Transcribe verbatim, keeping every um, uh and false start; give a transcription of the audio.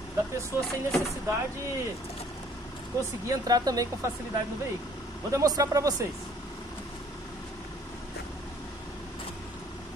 Da pessoa sem necessidade conseguir entrar também com facilidade no veículo. Vou demonstrar para vocês.